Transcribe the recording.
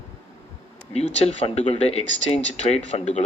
Mutual ഫണ്ടുകളുടെ exchange trade ഫണ്ടുകളും.